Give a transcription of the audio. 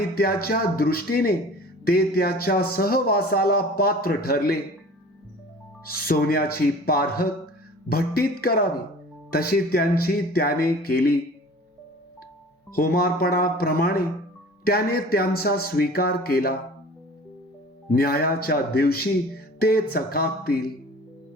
त्याच्या दृष्टीने ते त्याच्या सहवासाला पात्र ठरले. सोन्याची पारख भट्टीत करावी तशी त्यांची त्याने केली. होमार्पणाप्रमाणे त्याने त्यांचा स्वीकार केला. न्यायाच्या दिवशी ते चकाकतील.